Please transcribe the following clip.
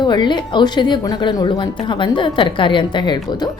ಒಳ್ಳೆ ಔಷಧೀಯ ಗುಣಗಳನ್ನು ಉಳ್ಳುವಂತಹ ಒಂದು ತರಕಾರಿ ಅಂತ ಹೇಳ್ಬೋದು.